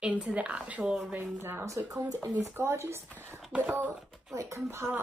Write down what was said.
Into the actual ring now. So it comes in this gorgeous little like compartment.